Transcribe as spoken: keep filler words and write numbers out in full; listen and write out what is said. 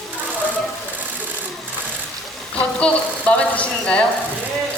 벚꽃 마음에 드시는가요?